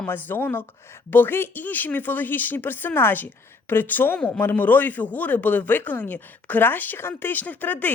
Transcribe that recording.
Амазонок, боги й інші міфологічні персонажі. Причому мармурові фігури були виконані в кращих античних традиціях.